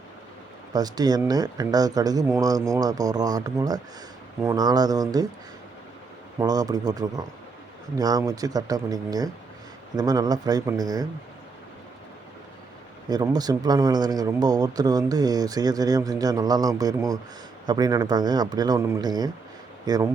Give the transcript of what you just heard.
First எண்ணெய், ரெண்டாவது கடுகு, மூணாவது மூளை போடுறோம் ஆட்டு மூளை, நாலாவது வந்து மிளகா பொடி போட்டிருக்கோம். ஞாபகம் வச்சு கரெக்டாக பண்ணிக்கோங்க. இந்த மாதிரி நல்லா ஃப்ரை பண்ணுங்கள். இது ரொம்ப சிம்பிளான வேலை தானுங்க. ரொம்ப ஒவ்வொருத்தர் வந்து செய்ய தெரியாமல் செஞ்சால் நல்லாலாம் போயிடுமோ அப்படின்னு நினைப்பாங்க. அப்படியெல்லாம் ஒன்றும் இல்லைங்க. இது ரொம்ப.